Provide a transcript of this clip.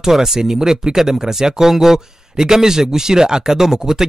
Matora CENI muri Repubulika ya Demokarasi ya Kongo rigamije gushyira akadomo ku butegetsi.